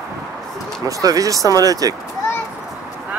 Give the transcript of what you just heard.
Ну что, видишь самолетик?